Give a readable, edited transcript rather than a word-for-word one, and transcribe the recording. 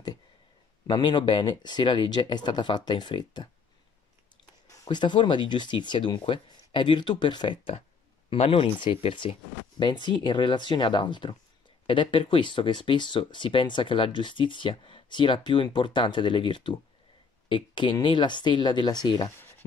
Ma meno bene se la legge è stata fatta in fretta. Questa forma di giustizia, dunque, è virtù perfetta, ma non in sé per sé, bensì in relazione ad altro. Ed è per questo che spesso si pensa che la giustizia sia la più importante delle virtù, e che né la stella della sera